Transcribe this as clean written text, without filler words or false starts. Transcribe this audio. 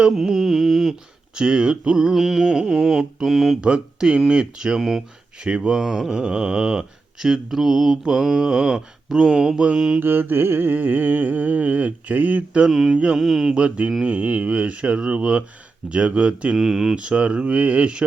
చేతుల్ మోటును భక్తి నిత్యము శివా చిద్రూప బ్రోవంగదే చైతన్యం బది నీవే సర్వ జగతిన్ సర్వేశ.